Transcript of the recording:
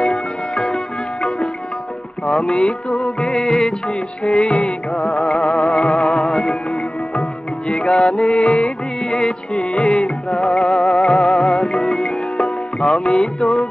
আমি তো গেছি সেই গান, যে গানে দিয়েছি প্রাণ। আমি তো।